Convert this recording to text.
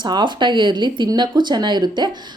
ಸಾಫ್ಟಾಗೇ ಇರಲಿ, ತಿನ್ನೋಕ್ಕೂ ಚೆನ್ನಾಗಿರುತ್ತೆ.